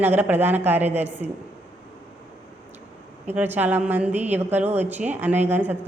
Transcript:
నగర ప్రధాన కార్యదర్శి. ఇక్కడ చాలామంది యువకులు వచ్చి అన్నయ్య గారిని.